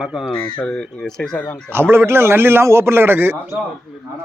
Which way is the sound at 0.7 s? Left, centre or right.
Centre.